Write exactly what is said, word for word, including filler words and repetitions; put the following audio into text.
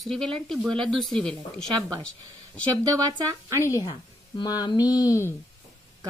दुसरी वेलांटी, ब ला दुसरी वेलांटी. शाबाश. शब्द वाचा आणि लिहा. मामी.